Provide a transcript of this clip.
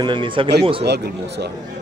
Nnis agelmus. Agelmus.